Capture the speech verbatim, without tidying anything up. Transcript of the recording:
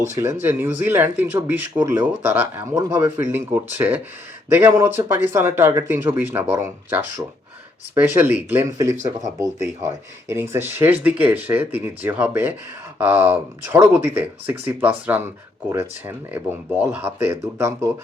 বলছিলেন যে নিউজিল্যান্ড তিনশো বিশ করলেও তারা এমনভাবে ফিল্ডিং করছে, দেখে মনে হচ্ছে পাকিস্তানের টার্গেট তিনশো বিশ না, বরং চারশো। স্পেশালি গ্লেন ফিলিপসের কথা বলতেই হয়। ইনিংসের শেষ দিকে এসে তিনি যেভাবে ঝড়ো গতিতে sixty plus run করেছেন এবং বল হাতে দুর্দান্ত।